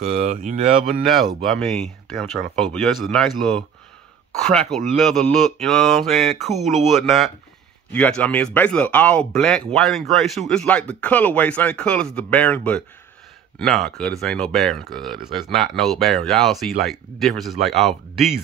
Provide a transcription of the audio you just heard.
Cuz you never know. But I mean, damn, I'm trying to focus. But yeah, it's a nice little crackled leather look, you know what I'm saying? Cool or whatnot. You got, I mean, it's basically all black, white, and gray shoe. It's like the colorway, same colors as the Barons, but nah, cuz this ain't no Barons, cuz it's not no Barons. Y'all see like differences like off Deezy.